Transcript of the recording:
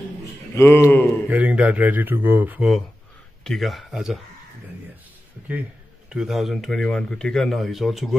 Getting that ready to go for tika आज। Okay, 2021 को tika. Now he's also going.